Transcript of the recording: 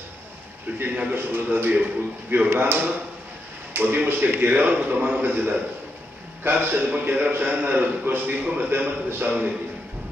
Του 1982, που διοργάνωνε ο Δήμος Κερκυραίων με τον Μάνο Χατζηδάκη. Κάθισα λοιπόν και έγραψα ένα ερωτικό στίχο με θέμα τη Θεσσαλονίκη.